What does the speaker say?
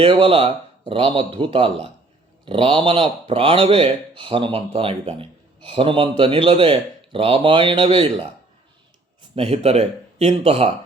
ಕೇವಲ ರಾಮಧೂತ ಅಲ್ಲ, ರಾಮನ ಪ್ರಾಣವೇ ಹನುಮಂತನಾಗಿದ್ದಾನೆ. ಹನುಮಂತನಿಲ್ಲದೆ ರಾಮಾಯಣವೇ ಇಲ್ಲ. ಸ್ನೇಹಿತರೆ, ಇಂತಹ